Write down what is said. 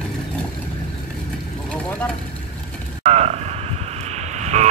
Motor.